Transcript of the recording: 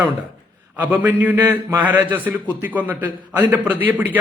ഉണ്ട്. അഭിമന്യുവിനെ മഹാരാജാസിൽ കുത്തിക്കൊന്നിട്ട് അതിന്റെ പ്രതിയെ പിടിക്കാൻ.